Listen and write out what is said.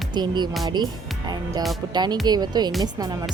ತಿಂಡಿ ಮಾಡಿ ಆ್ಯಂಡ್ ಪುಟಾಣಿಗೆ ಇವತ್ತು ಎಣ್ಣೆ ಸ್ನಾನ.